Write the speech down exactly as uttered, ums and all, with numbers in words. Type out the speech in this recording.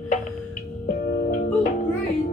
Oh, great.